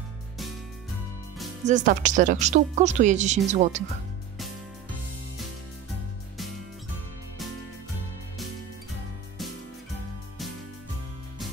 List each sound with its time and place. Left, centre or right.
1.7 s a woman's voice: right